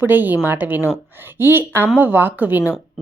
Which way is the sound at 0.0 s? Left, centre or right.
Right.